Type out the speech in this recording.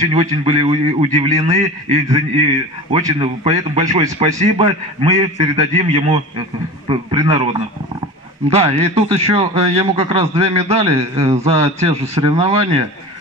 Очень-очень были удивлены и очень, поэтому большое спасибо мы передадим ему принародно. Да, и тут еще ему как раз две медали за те же соревнования.